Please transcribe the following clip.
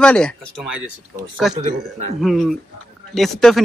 वाले। कस्टमाइज है seat cover, soft देखो कितना है। देख सकते हो।